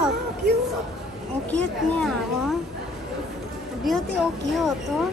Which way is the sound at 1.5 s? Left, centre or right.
Centre.